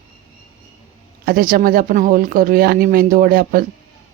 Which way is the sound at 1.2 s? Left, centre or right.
Right.